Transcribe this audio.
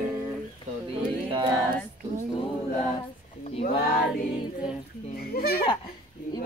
Toditas tus dudas, igual.